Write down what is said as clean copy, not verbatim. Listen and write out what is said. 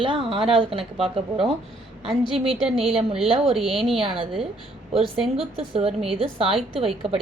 ஆறாவது கணக்கு பார்க்க போகிறோம். 5 மீட்டர் நீளமுள்ள ஒரு ஏணியானது ஒரு செங்குத்து சுவர் மீது சாய்த்து.